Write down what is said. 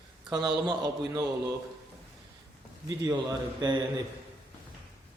Kanalıma abunə olub, videoları bəyənib.